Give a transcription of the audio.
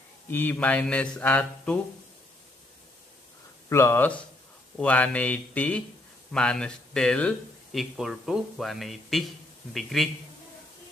E minus R2 plus 180 minus del equal to 180 degree.